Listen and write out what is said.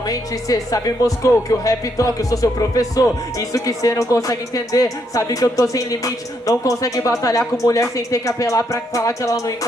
Cê sabe, Moscou, que o rap toca, eu sou seu professor. Isso que cê não consegue entender, sabe que eu tô sem limite. Não consegue batalhar com mulher sem ter que apelar pra falar que ela não encosta.